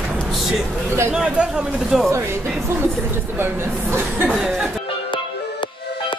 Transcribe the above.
Shit. No, don't help me with the door. Sorry, the performance is just a bonus. Yeah.